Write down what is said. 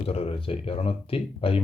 தொடர் வரிசை 250.